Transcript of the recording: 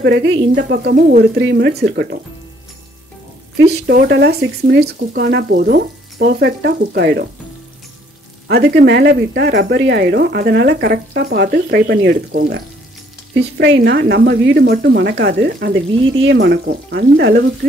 பிறகு இந்த பக்கமும் ஒரு 3 மினிட்ஸ் இருக்கட்டும். ஃபிஷ் டோட்டலாக 6 மினிட்ஸ் குக் ஆனால் போதும், பர்ஃபெக்டாக குக் ஆகிடும். அதுக்கு மேலே விட்டால் ரப்பரி ஆகிடும். அதனால் கரெக்டாக பார்த்து ஃப்ரை பண்ணி எடுத்துக்கோங்க. ஃபிஷ் ஃப்ரைனா நம்ம வீடு மட்டும் மணக்காது, அந்த வீதியே மணக்கும். அந்த அளவுக்கு.